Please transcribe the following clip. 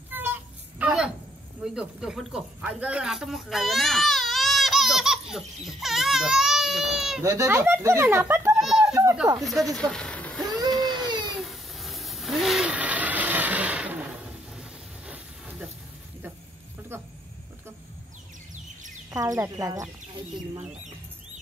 ఇదో ఇదో పట్టుకో. అది కాదు, అట్ట మొక్క కాదునా? ఇదో ఇదో ఇదో. తీసుకో తీసుకో. ఇదో ఇదో పట్టుకో పట్టుకో. కాలదు అట్లాగా. అయిపోయింది మంట.